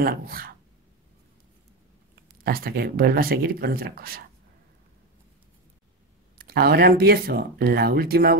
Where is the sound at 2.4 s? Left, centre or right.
Right.